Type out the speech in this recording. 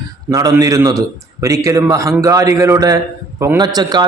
നടന്നിരുന്നത്. ഒരിക്കലും അഹങ്കാരികളുടെ പൊങ്ങച്ചക്കാരുടെ.